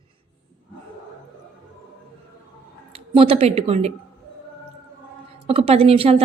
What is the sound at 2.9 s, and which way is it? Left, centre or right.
Speech, right.